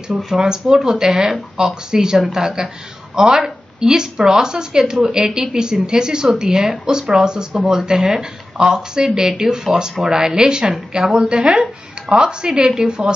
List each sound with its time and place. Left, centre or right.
0.2 s speech: centre